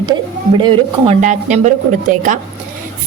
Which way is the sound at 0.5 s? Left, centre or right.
Centre.